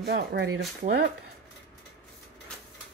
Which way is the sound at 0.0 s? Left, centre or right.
Right.